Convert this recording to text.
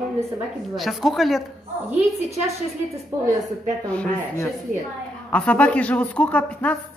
Собаки бывают. Сейчас сколько лет? Ей сейчас 6 лет исполнилось, вот 5 мая. 6 лет. 6 лет. А собаки живут сколько? 15?